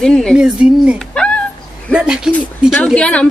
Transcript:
Miezi 4. Na lakini na ukiona.